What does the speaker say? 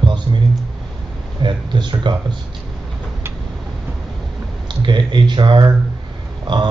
Policy meeting at district office. Okay, HR.